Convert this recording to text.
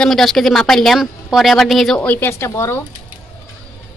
আমি 10 কেজি মাপাইলাম, পরে আবার দেখি যে ওই পেঁয়াজটা বড়।